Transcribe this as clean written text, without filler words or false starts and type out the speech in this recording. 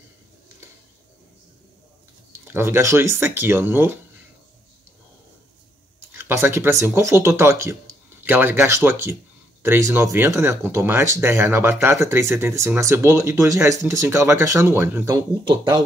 Ela gastou isso aqui, ó, no... Passar aqui para cima. Qual foi o total aqui que ela gastou aqui? R$ 3,90, né, com tomate, R$ 10 na batata, R$ 3,75 na cebola e R$ 2,35 que ela vai gastar no ônibus. Então, o total